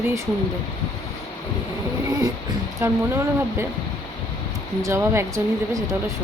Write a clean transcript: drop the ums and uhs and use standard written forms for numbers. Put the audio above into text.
দিয়ে শুনবে, কারণ মনে মনে ভাববে জবাব একজনই দেবে, সেটা হলো।